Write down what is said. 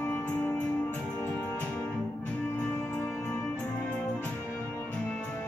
(no speech)